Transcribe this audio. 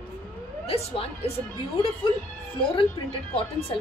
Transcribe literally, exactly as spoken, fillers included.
This one is a beautiful floral printed cotton.